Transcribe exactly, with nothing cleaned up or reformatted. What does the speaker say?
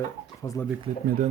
Fazla bekletmeden.